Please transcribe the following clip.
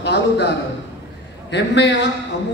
ಪಾಲುದಾರರು, ಹೆಮ್ಮೆಯ.